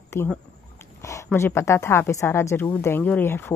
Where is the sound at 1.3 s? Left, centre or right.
Left.